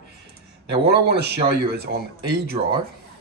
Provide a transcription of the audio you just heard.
Now what I want to show you is on E drive.